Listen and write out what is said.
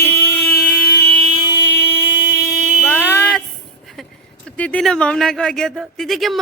બસ, તીતીને મમ નાખવા ગયો તો તીતી કેમ?